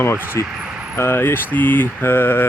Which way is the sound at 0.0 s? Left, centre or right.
Left.